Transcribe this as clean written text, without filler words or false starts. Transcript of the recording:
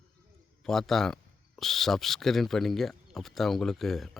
பார்த்தா சப்ஸ்கிரைப் பண்ணிங்க. அப்போ தான் உங்களுக்கு.